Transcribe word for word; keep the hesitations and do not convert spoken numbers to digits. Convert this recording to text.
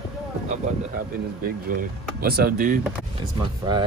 I'm about to hop in this big joint. What's up, dude? It's my fry.